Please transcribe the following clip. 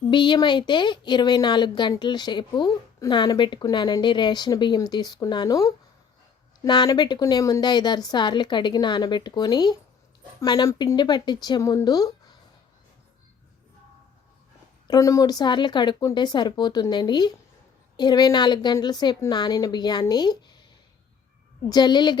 బియ్యం అయితే 24 గంటల సేపు నానబెట్టుకున్నానండి. రేషన్ బియ్యం తీసుకున్నాను. నానబెట్టుకునే ముందు 5-6 సార్లు కడిగి నానబెట్టుకొని మనం పిండి పట్టించే ముందు 2-3 సార్లు కడుక్కుంటే సరిపోతుందండి. 24 గంటల సేపు నానిన బియ్యాన్ని జల్లిలు.